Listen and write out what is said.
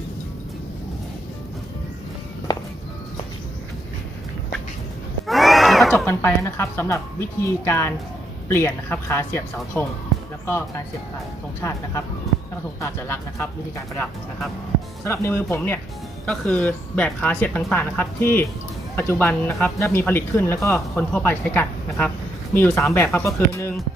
แล้วก็จบกันไปแล้วนะครับสำหรับวิธีการเปลี่ยนนะครับขาเสียบเสาธงแล้วก็การเสียบขาธงชาตินะครับแล้วก็ธงตราสัญลักษณ์นะครับ วิธีการประดับนะครับสำหรับในมือผมเนี่ยก็คือแบบขาเสียบต่างๆนะครับ ที่ปัจจุบันนะครับได้มีผลิตขึ้นแล้วก็คนทั่วไปใช้กันนะครับ มีอยู่ 3 แบบครับก็คือ 1